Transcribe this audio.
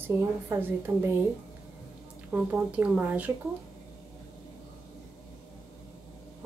Assim, eu vou fazer também um pontinho mágico.